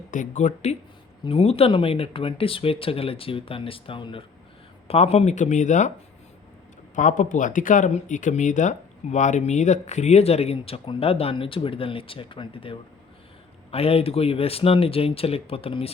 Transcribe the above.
తెగ్గొట్టి నూతనమైనటువంటి స్వేచ్ఛగల జీవితాన్ని ఇస్తూ ఉన్నారు. పాపం ఇక మీద, పాపపు అధికారం ఇక మీద వారి మీద క్రియ జరిగించకుండా దాని నుంచి విడుదలనిచ్చేటువంటి దేవుడు. అయా, ఇదిగో ఈ వ్యసనాన్ని జయించలేకపోతున్నాం. ఈ